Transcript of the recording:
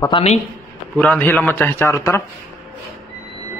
पता नहीं, पूरा अंधेला मचा है चारों तरफ।